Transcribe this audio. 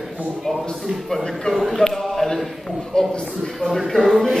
Poep op de stoep van de koning. Jawel, en ik poep op de stoep van de koning.